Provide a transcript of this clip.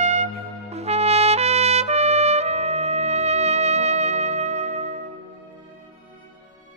(no speech)